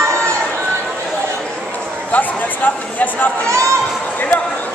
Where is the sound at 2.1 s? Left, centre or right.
Left.